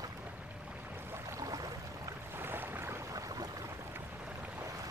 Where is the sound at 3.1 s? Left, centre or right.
Right.